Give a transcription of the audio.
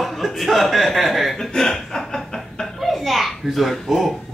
What the heck? What is that? He's like, oh.